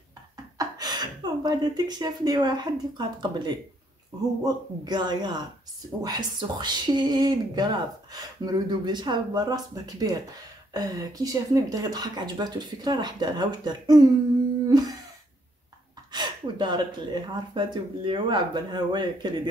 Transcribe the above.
ومن بعد تكشفني واحد يقعد قبلي، وهو gaillard وحسو خشين grave مرودو بلي شحال من راس كبير. كي شافني بدا يضحك، عجباتو الفكرة، راح دارها. واش دار؟ ودارت ليه، عرفاتو بلي هو عبالها هو كان يدير.